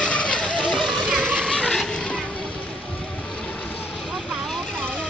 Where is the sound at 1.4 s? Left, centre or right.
Left.